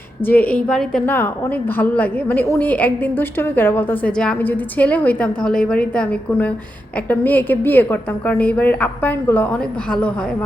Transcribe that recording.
যে এই বাড়িতে না অনেক ভালো লাগে। মানে উনি একদিন দুষ্টুমি করে বলতেছে যে আমি যদি ছেলে হইতাম তাহলে এই বাড়িতে আমি কোনো একটা মেয়েকে বিয়ে করতাম, কারণ এই বাড়ির আপ্যায়নগুলো অনেক ভালো হয়।